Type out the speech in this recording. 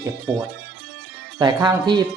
เจ็บปวด แต่ข้างที่